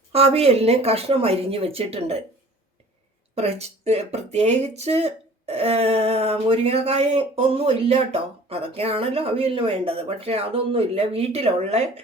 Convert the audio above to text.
അവിയലിന് കഷ്ണം അരിഞ്ഞ് വെച്ചിട്ടുണ്ട്. പ്രത്യേകിച്ച് മുരിങ്ങക്കായ ഒന്നും ഇല്ല കേട്ടോ. അതൊക്കെയാണല്ലോ അവിയലിന് വേണ്ടത്. പക്ഷേ അതൊന്നുമില്ല. വീട്ടിലുള്ള